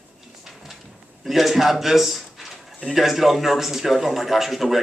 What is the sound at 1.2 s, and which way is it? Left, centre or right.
A man's voice, centre.